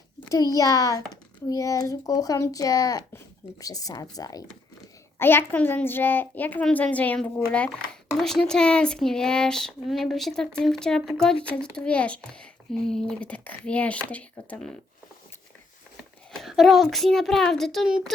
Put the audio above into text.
To jak? O Jezu, kocham cię. Nie przesadzaj. A jak tam z Andrzejem w ogóle? No właśnie tęsknię, wiesz. No ja bym się tak z nim chciała pogodzić, ale to wiesz. Niby tak, wiesz, też jako tam. Roxy, naprawdę, to.